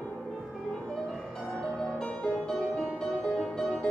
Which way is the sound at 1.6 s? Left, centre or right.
Centre.